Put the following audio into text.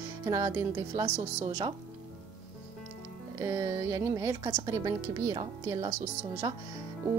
هنا غادي نضيف la sauce soja، يعني معلقه تقريبا كبيرة ديال la sauce soja.